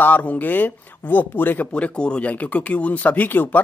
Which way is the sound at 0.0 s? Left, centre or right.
Left.